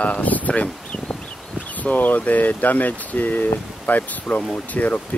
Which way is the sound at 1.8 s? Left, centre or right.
Left.